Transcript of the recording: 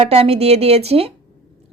আমি দিয়ে দিয়েছি।